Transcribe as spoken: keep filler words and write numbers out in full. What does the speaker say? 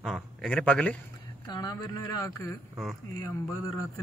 ആ, എങ്ങനെ പകല് കാണാൻ വരുന്ന ഒരാൾക്ക് ഈ അമ്പത് ദിർഹത്തിന്.